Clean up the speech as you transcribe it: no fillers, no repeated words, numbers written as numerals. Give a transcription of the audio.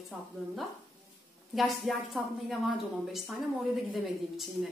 Kitaplığında. Gerçi diğer kitaplığında yine vardı 10-15 tane ama oraya da gidemediğim için yine.